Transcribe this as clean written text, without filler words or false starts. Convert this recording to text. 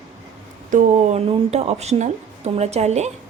তো নুনটা অপশনাল, তোমরা চাইলে।